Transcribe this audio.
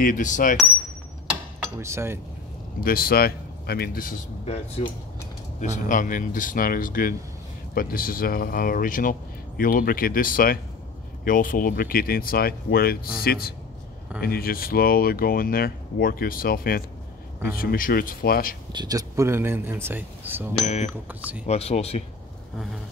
This side. Which side? This side. I mean, this is bad seal. This, I mean, this is not as good, but this is original. You lubricate this side. You also lubricate inside where it sits, and you just slowly go in there, work yourself in. You to make sure it's flush. Just put it in inside so people could see. Like so, see.